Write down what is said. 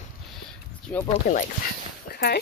No broken legs. Okay.